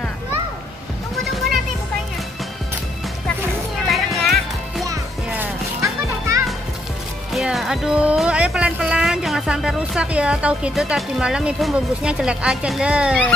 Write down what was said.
Wow, tunggu-tunggu nanti bukanya. Kita kardusnya bareng ya. Ya. Ya. Aku udah tahu. Ya, aduh, ayo pelan-pelan, jangan sampai rusak ya. Tahu gitu tadi malam ibu bungkusnya jelek aja le.